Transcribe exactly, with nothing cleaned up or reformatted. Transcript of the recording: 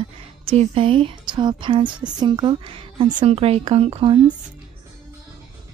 Duvet, twelve pounds for single, and some grey gunk ones.